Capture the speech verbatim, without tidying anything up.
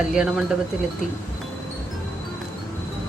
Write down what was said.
കല്യാണ മണ്ഡപത്തിലെത്തി.